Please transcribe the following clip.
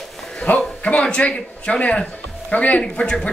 Oh, come on, shake it. Show Nana. Show Nana. Put your